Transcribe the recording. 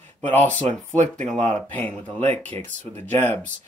but also inflicting a lot of pain with the leg kicks, with the jabs.